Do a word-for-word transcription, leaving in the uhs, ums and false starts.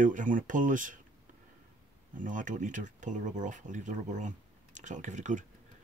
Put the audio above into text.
I'm going to pull this. No, I don't need to pull the rubber off. I'll leave the rubber on because that'll give it a good.